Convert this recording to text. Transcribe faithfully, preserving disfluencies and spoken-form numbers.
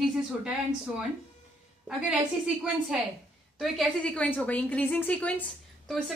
से छोटा है and so on. अगर ऐसी सीक्वेंस है तो एक ऐसी सीक्वेंस हो गई इंक्रीजिंग सीक्वेंस, तो इससे।